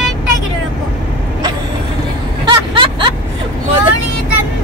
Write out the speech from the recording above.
ಆಗಿರ್ಬೇಕು. ಕೋಳಿ.